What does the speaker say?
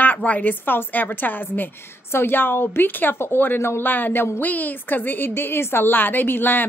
Not right. It's false advertisement. So y'all be careful ordering online them wigs, because it is a lie. They be lying.